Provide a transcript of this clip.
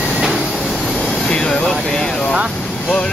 去落我飞咯。啊？无。